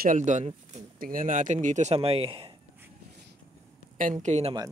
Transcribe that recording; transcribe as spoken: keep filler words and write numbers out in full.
Sheldon. Tignan natin dito sa may N K naman.